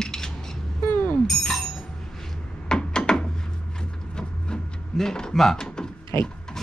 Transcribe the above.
うん。で、まあ。はい。